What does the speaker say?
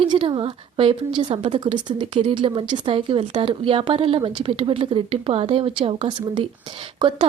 ఊహించిన వైపు నుంచి సంపద కురుస్తుంది. కెరీర్లో మంచి స్థాయికి వెళ్తారు. వ్యాపారాల్లో మంచి పెట్టుబడులకు రెట్టింపు ఆదాయం వచ్చే అవకాశం ఉంది. కొత్త